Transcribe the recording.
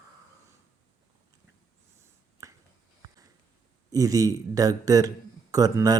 ఇది డాక్టర్ కరుణా.